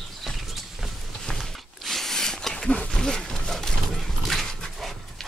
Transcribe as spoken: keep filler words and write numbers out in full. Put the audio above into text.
Okay, come on.